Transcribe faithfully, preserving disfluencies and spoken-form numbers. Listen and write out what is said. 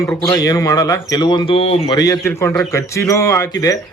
ಕೂಡ ಏನು ಮಾಡಲ್ಲ. ಕೆಲವೊಂದು ಮರಿ ಎತ್ತಿರ್ಕೊಂಡ್ರೆ ಕಚ್ಚಿನೂ ಹಾಕಿದೆ.